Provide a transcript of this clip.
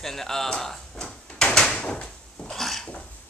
Can.